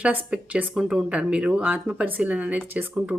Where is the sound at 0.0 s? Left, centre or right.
Centre.